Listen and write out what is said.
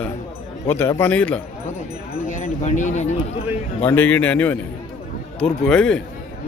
పోతాయా పని ఇట్లా? బండి గిండి అని తూర్పు ఇవి.